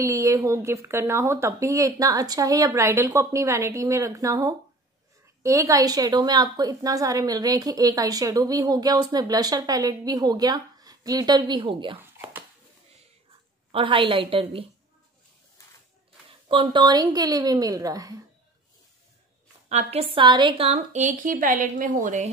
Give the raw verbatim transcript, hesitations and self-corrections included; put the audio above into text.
लिए हो, गिफ्ट करना हो तब भी ये इतना अच्छा है, या ब्राइडल को अपनी वैनिटी में रखना हो। एक आई शेडो में आपको इतना सारे मिल रहे हैं कि एक आई शेडो भी हो गया, उसमें ब्लशर पैलेट भी हो गया, ग्लिटर भी हो गया और हाइलाइटर भी, कॉन्टोरिंग के लिए भी मिल रहा है। आपके सारे काम एक ही पैलेट में हो रहे हैं।